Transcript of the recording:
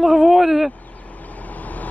Andere woorden.